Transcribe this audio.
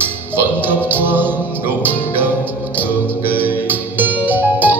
Vẫn thấp thoáng nỗi đau thương đầy.